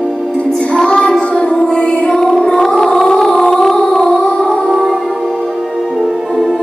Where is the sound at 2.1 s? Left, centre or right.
Centre.